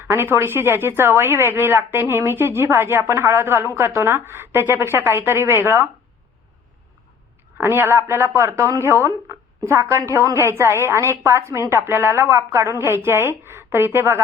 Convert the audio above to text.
आणि थोडीशी ज्याची चवही वेगळी लागते. नेहमीची जी भाजी आपण हळद घालून करतो ना, त्याच्यापेक्षा काहीतरी वेगळं. आणि याला आपल्याला परतवून घेऊन झाकण ठेवून घ्यायचं आहे आणि एक 5 मिनिट आपल्याला वाफ काढून घ्यायची आहे. तर इथे बघा.